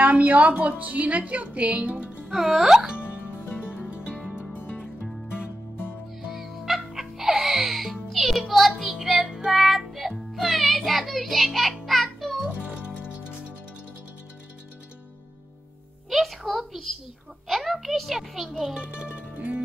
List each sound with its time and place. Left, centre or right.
0.0 s a woman's voice: right
2.3 s speech: centre
3.4 s music: left
3.7 s music: right
4.6 s music: left
6.3 s music: centre
12.4 s music: right
16.1 s a sound: centre
18.8 s music: right